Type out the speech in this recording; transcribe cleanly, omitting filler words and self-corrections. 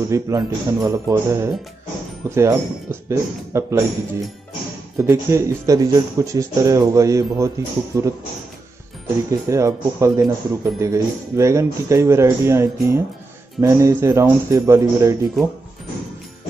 Replantation वाला पौधा है उसे आप उस पर अप्लाई कीजिए। तो देखिए इसका रिजल्ट कुछ इस तरह होगा। ये बहुत ही खूबसूरत तरीके से आपको फल देना शुरू कर देगा। इस बैगन की कई वैरायटियाँ आती हैं। मैंने इसे राउंड शेप वाली वैरायटी को।